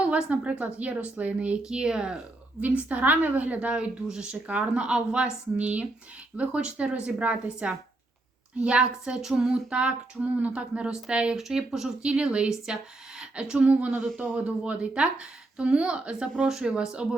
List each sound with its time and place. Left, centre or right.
0.0 s a woman's voice: centre